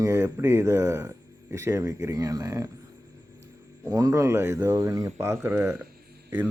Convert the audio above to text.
நீங்கள் எப்படி இதை இசையமைக்கிறீங்கன்னு. ஒன்றும் இல்லை, இதோ நீங்கள் பார்க்குற.